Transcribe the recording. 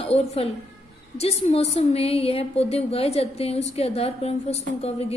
और फल। जिस मौसम में यह पौधे उगाए जाते हैं उसके आधार पर हम फसलों का वर्गीकरण।